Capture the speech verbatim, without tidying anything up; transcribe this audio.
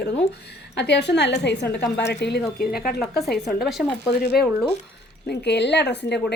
തീർന്നു. അത്യാവശ്യം നല്ല സൈസുണ്ട്. കമ്പാരിറ്റീവ്ലി നോക്കി ഇതിനെക്കാട്ടിലൊക്കെ സൈസുണ്ട്. പക്ഷേ മുപ്പത് രൂപയേ ഉള്ളൂ. നിങ്ങൾക്ക് എല്ലാ ഡ്രസ്സിന്റെ കൂടെ.